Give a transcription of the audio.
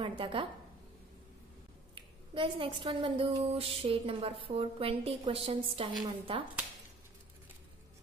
ಮಾಡಿದಾಗ. Guys, next one ಬಂದು shade number 4, 20 questions time ಅಂತ.